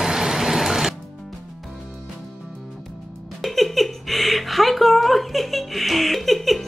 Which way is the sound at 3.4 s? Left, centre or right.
Centre.